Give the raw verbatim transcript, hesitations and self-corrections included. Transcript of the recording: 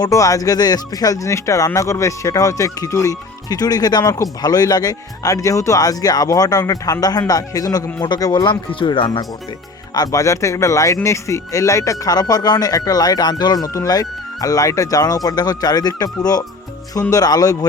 মোটো আজকে যে স্পেশাল জিনিসটা রান্না করবে সেটা হচ্ছে খিচুড়ি। খিচুড়ি খেতে আমার খুব ভালোই লাগে। আর যেহেতু আজকে আবহাওয়াটা অনেকটা ঠান্ডা ঠান্ডা, সেই জন্য মোটোকে বললাম খিচুড়ি রান্না করতে। আর বাজার থেকে একটা লাইট নিয়ে এসেছি। এই লাইটটা খারাপ হওয়ার কারণে একটা লাইট আনতে হলো, নতুন লাইট। আর লাইটটা জ্বালানোর পর দেখো চারিদিকটা পুরো সুন্দর আলোয় ভরে।